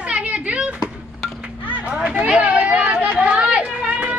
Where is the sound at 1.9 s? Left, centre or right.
Right.